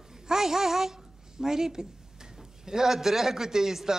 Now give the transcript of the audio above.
Hai, hai, hai, mai repede. Ia dracu te-i sta.